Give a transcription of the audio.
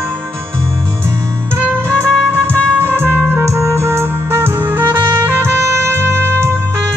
(no speech)